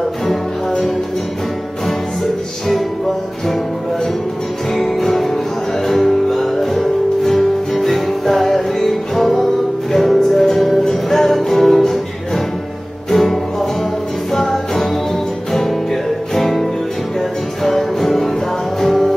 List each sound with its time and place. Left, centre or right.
0.3 s music: centre
4.7 s music: centre
13.1 s music: centre
15.5 s music: centre
17.6 s music: centre